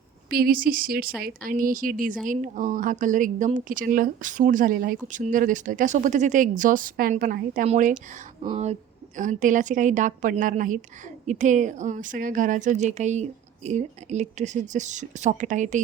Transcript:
PVC sheets आहेत आणि ही design, हा कलर एकदम किचनला सूट झालेला आहे, खूप सुंदर दिसतोय. त्यासोबतच इथे एक्झॉस्ट फॅन पण आहे, त्यामुळे तेलाचे काही डाग पडणार नाहीत. इथे सगळ्या घराचं जे काही इलेक्ट्रिसिटीचं सॉकेट आहे ते.